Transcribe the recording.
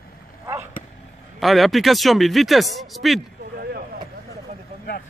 Allez, application Bill, vitesse, speed.